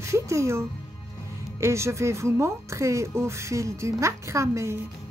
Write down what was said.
Vidéo et je vais vous montrer au fil du macramé.